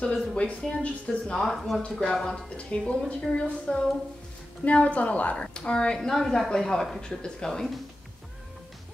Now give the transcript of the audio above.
So this wig stand just does not want to grab onto the table material, so now it's on a ladder. All right, not exactly how I pictured this going.